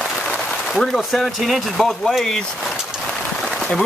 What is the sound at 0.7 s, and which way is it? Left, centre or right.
Speech, centre.